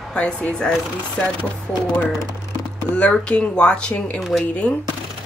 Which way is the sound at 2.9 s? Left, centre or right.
Centre.